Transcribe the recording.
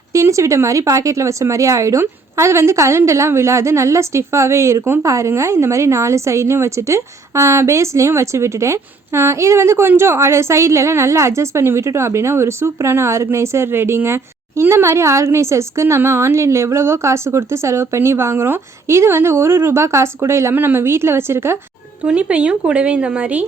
திணிச்சு விட்ட மாதிரி பாக்கெட்டில் வச்ச மாதிரி ஆகிடும். அது வந்து கலண்டெல்லாம் விழாது, நல்லா ஸ்டிஃபாகவே இருக்கும். பாருங்கள், இந்த மாதிரி 4 சைட்லேயும் வச்சுட்டு பேஸ்லேயும் வச்சு விட்டுட்டேன். இது வந்து கொஞ்சம் சைட்லலாம் நல்லா அட்ஜஸ்ட் பண்ணி விட்டுட்டோம் அப்படின்னா ஒரு சூப்பரான ஆர்கனைசர் ரெடிங்க. இந்த மாதிரி ஆர்கனைசர்ஸ்க்கு நம்ம ஆன்லைனில் எவ்வளவோ காசு கொடுத்து செலவு பண்ணி வாங்குகிறோம். இது வந்து ₹1 காசு கூட இல்லாமல் நம்ம வீட்டில் வச்சுருக்க துணிப்பையும் கூடவே இந்த மாதிரி.